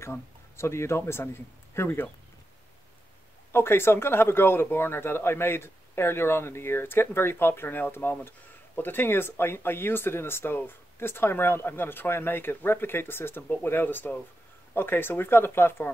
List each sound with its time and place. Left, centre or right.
0.0 s speech: left
3.5 s speech: left